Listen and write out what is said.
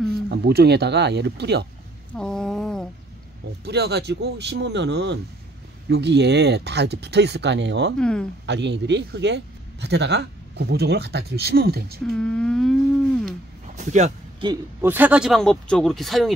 모종에다가 얘를 뿌려. 뿌려가지고 심으면은 여기에 다 이제 붙어 있을 거 아니에요. 알갱이들이 흙에 밭에다가 그 모종을 갖다 이렇게 심으면 돼 이제. 그게 뭐 세 가지 방법적으로 이렇게 사용이.